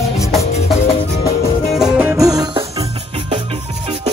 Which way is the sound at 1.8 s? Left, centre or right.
Centre.